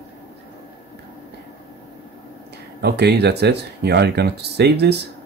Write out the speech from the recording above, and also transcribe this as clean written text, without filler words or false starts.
Okay, that's it. You are going to save this.